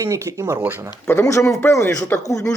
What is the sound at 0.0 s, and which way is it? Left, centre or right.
Speech, right.